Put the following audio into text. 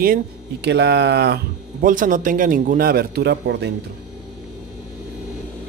Bien y que la bolsa no tenga ninguna abertura por dentro.